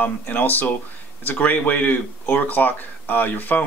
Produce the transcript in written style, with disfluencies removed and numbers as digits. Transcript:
And also, it's a great way to overclock your phone.